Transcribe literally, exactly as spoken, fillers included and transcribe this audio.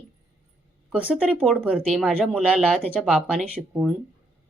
कसं तरी पोट भरते. माझ्या मुलाला त्याच्या बापाने शिकवून.